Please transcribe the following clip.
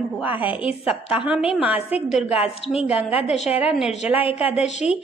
हुआ है। इस सप्ताह में मासिक दुर्गाष्टमी, गंगा दशहरा, निर्जला एकादशी,